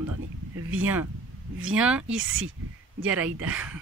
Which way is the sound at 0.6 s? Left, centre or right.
Right.